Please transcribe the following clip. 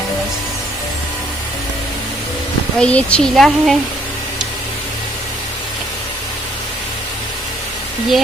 और ये चीला है, ये।